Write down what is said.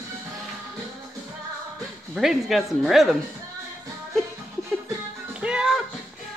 Braden's got some rhythm. Yeah.